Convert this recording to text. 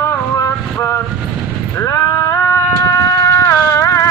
Akbar. La.